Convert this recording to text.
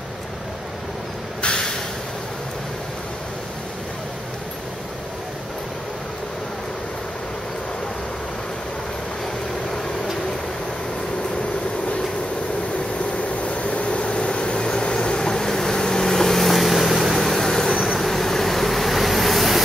(no speech)